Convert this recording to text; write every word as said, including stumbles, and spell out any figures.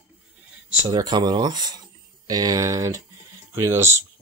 So they're coming off, and including those.